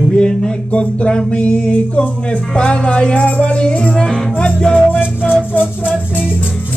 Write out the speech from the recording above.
Viene contra mí con espada y jabalina, mas yo vengo contra ti.